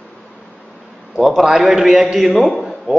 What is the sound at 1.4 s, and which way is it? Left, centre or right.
A man's voice, centre.